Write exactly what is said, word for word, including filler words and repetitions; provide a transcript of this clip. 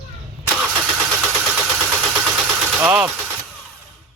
Off.